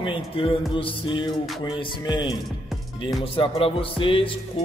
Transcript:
Aumentando o seu conhecimento. Irei mostrar para vocês.